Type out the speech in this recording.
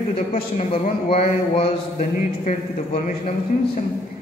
To the question number 1, why was the need felt to the formation of Muslim?